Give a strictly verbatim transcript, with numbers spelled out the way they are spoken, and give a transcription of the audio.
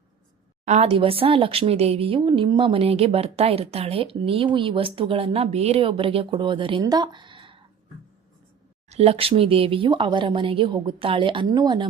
ಆ ದಿವಸ ಲಕ್ಷ್ಮೀ ದೇವಿಯು ನಿಮ್ಮ ಮನೆಗೆ ಬರ್ತಾ ಇರ್ತಾಳೆ. ನೀವು ಈ ವಸ್ತುಗಳನ್ನು ಬೇರೆಯೊಬ್ಬರಿಗೆ ಕೊಡುವುದರಿಂದ ಲಕ್ಷ್ಮೀ ದೇವಿಯು ಅವರ ಮನೆಗೆ ಹೋಗುತ್ತಾಳೆ ಅನ್ನುವ.